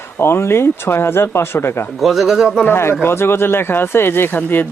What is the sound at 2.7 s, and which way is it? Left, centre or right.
Speech, left.